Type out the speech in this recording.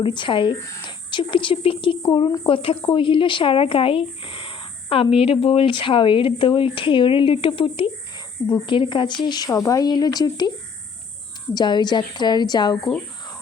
ছায়ে। চুপি চুপি কি করুণ কথা কহিল সারা গায়ে। আমের বোল ঝাউয়ের দোল ঢেউর লুটোপুটি, বুকের কাছে সবাই এলো জুটি। জয়যাত্রার যাও গো।